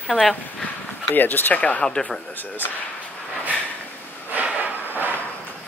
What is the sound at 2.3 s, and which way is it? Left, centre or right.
Speech, left.